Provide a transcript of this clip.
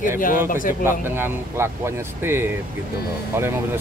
Saipul terjebak dengan kelakuannya Steve gitu loh. Kalau emang benar.